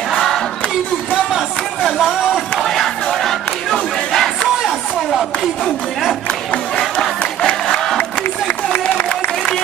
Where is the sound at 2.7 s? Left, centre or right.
Centre.